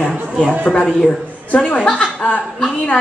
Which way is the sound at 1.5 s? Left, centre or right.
Left.